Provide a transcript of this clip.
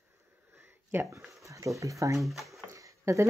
Yep, that'll be fine. Now the